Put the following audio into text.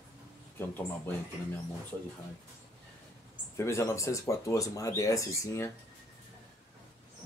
Que eu não tomar banho aqui na minha mão, só de raiva. FMZ 914, uma ADSzinha.